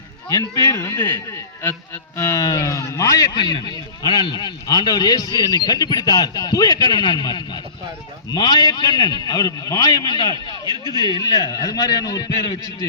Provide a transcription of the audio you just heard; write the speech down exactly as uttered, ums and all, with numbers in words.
என் பேர் வந்து அஹ், அஹ், மாயக்கண்ணன். ஆனால் ஆண்டவர் இயேசு என்னை கண்டுபிடித்தார், தூய கண்ணன் நான் மாற்றினார். மாயக்கண்ணன், அவர் மாயம் என்றால் இருக்குது இல்ல, அது மாதிரியான ஒரு பேரை வச்சுட்டு.